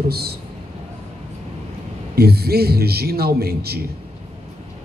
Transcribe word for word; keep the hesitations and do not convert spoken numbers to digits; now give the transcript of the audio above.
E virginalmente.